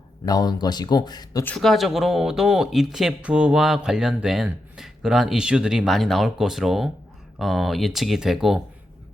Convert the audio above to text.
나온 것이고, 또 추가적으로도 ETF와 관련된 그러한 이슈들이 많이 나올 것으로 예측이 되고.